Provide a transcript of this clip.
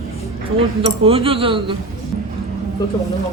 저걸 진짜 보여줘야 되는데. 그렇게 먹는.